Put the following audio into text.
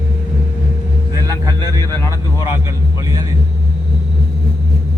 இதெல்லாம் கல்லறிகிற நடந்து போறாக்கள் வழிதானே.